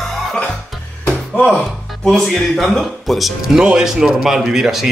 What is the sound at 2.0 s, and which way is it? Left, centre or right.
Speech, centre.